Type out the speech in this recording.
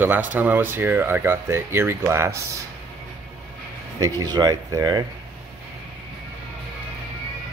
The last time I was here, I got the Erie glass. I think he's right there.